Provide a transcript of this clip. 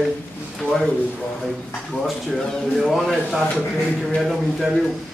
Tvoju gošću, jer ona je tako otprilike u jednom intervju.